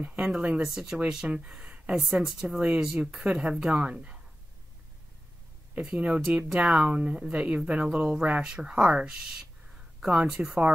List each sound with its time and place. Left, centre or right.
0.6 s speech: centre
5.8 s speech: centre